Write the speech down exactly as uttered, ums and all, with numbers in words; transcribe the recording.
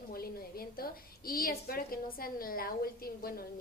Molino de Viento, y espero que no sean la última, bueno,